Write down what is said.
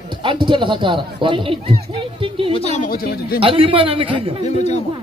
Anti tele xa kara. Wala. Andi mana ni kenya.